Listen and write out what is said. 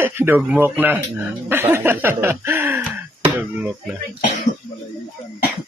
Dugmok na. Dugmok na.